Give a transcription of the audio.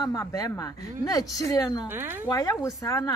Ama bɛrima na akyire no wayɛ wo saa na.